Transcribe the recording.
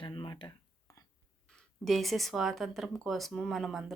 అన్నమాట. దేశ స్వాతంత్రం కోసము మనం అందరం.